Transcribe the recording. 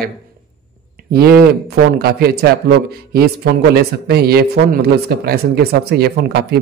ये फ़ोन काफ़ी अच्छा है, आप लोग ये इस फ़ोन को ले सकते हैं। ये फ़ोन मतलब इसका प्राइस के हिसाब से ये फ़ोन काफ़ी।